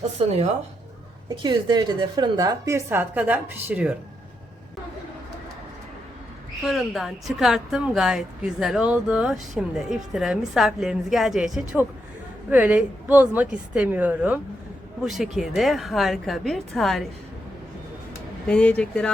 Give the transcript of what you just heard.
Isınıyor. 200 derecede fırında 1 saat kadar pişiriyorum. Fırından çıkarttım. Gayet güzel oldu. Şimdi iftara misafirlerimiz geleceği için çok böyle bozmak istemiyorum. Bu şekilde harika bir tarif. Deneyeceklere.